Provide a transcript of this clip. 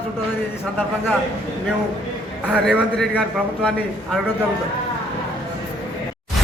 ఉంటుందని ఈ సందర్భంగా మేము రేవంత్ రెడ్డి గారి ప్రభుత్వాన్ని అడగడం జరుగుతుంది.